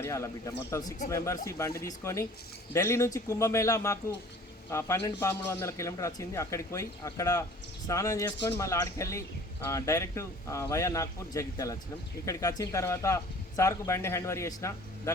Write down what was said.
అలా బిడ్డ మొత్తం 6 మెంబర్స్ ఈ బండి తీసుకొని ఢిల్లీ నుంచి కుంభమేళా మాకు 1200-1300 కిలోమీటర్ వచ్చింది. అక్కడికి పోయి అక్కడ స్నానం చేసుకొని మళ్ళీ ఆడికెళ్ళి డైరెక్ట్ వయా నాగ్పూర్ జగిత్యాల వచ్చినాం. ఇక్కడికి వచ్చిన తర్వాత సార్కు బండి హ్యాండ్ ఓవర్ చేసిన.